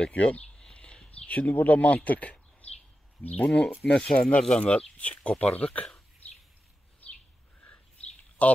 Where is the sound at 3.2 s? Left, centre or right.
Left.